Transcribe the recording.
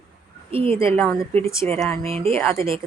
ഇതെല്ലാം ഒന്ന് പിടിച്ച് വരാൻ വേണ്ടി അതിലേക്ക്.